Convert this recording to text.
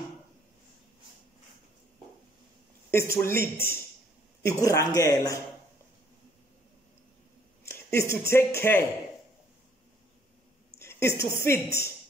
Is to lead, i ku rhangela, is to take care, is to feed.